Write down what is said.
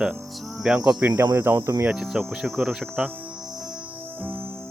Bank of इंडियामध्ये जाऊन तुम्ही याची चौकशी करू शकता.